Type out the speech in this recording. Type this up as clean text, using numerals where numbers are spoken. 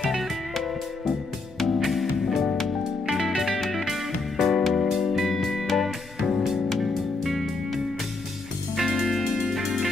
(no speech)